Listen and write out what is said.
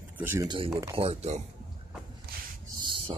Because she didn't tell you what part, though. So.